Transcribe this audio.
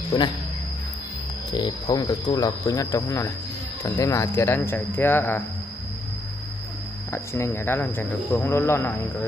Bữa này thì phong cái cu là bữa nhất trong nó này thằng thế mà tiền đánh chạy thế à cho nên nhà đó lần chẳng được không lo lo nọ.